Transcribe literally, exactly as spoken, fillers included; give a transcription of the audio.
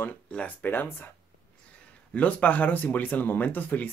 La esperanza. Los pájaros simbolizan los momentos felices.